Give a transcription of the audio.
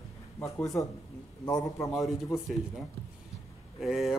Uma coisa nova para a maioria de vocês, né?